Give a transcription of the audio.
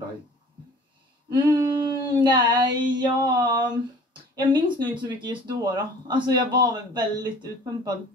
Dig? Mm, nej, jag minns nog inte så mycket just då. Alltså jag var väl väldigt utpumpad.